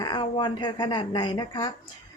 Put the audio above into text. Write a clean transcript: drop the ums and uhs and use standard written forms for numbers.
อาวรณ์เธอขนาดไหนนะคะ